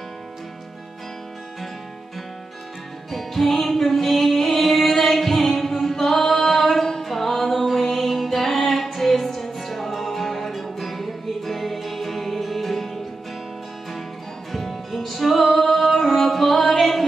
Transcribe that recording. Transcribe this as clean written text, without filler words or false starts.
They came from near, they came from far, following that distant star to where he laid. Not being sure of what it